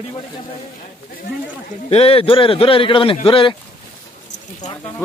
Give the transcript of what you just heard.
ಏ ದೂರ ಇರಿ, ದೂರ ಇರಿ, ಈ ಕಡೆ ಬನ್ನಿ, ದೂರ ಇರಿ.